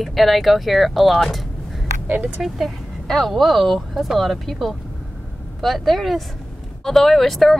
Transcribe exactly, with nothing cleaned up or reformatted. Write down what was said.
And I go here a lot. And it's right there. Oh, whoa, that's a lot of people. But there it is. Although I wish there were